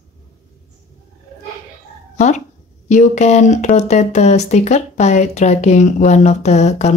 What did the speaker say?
Or you can rotate the sticker by dragging one of the corner.